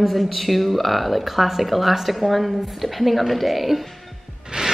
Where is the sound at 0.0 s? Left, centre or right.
Centre.